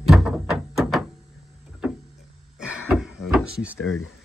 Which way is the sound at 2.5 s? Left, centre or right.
Centre.